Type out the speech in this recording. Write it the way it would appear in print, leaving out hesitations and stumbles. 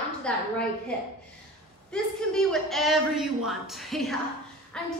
Into that right hip. This can be whatever you want. Yeah. I'm